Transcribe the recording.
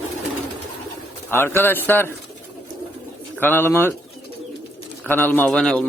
Arkadaşlar, kanalıma abone olmayı